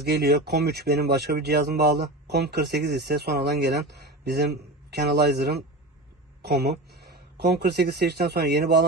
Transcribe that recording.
Geliyor. COM3 benim başka bir cihazım bağlı. COM48 ise sonradan gelen bizim CANalyzer'ın COM'u. COM48 seçtikten sonra yeni bağlantı.